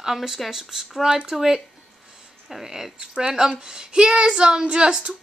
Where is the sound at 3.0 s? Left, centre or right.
Right.